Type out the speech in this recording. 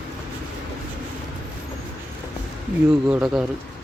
യൂഗോയുടെ car.